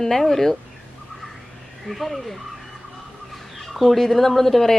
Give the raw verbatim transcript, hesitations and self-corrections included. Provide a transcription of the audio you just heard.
തന്നെ ഒരു കൂടിയതിന് നമ്മൾ എന്നിട്ട് പറയാ.